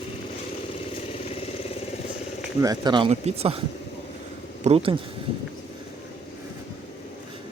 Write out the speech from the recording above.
Ветерану піца. Прутень.